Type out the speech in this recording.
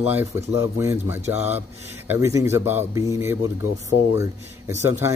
Life with Love Wins, my job, everything's about being able to go forward. And sometimes